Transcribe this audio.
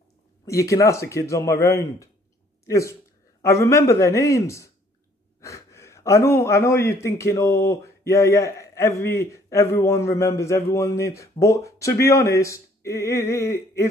You can ask the kids on my round. Yes, I remember their names. I know you're thinking, oh, yeah, everyone remembers everyone's name. But to be honest,